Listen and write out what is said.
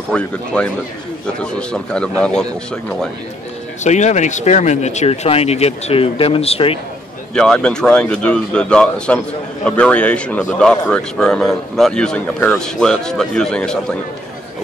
Before you could claim that this was some kind of non-local signaling. So you have an experiment that you're trying to get to demonstrate? Yeah, I've been trying to do a variation of the Doppler experiment, not using a pair of slits, but using something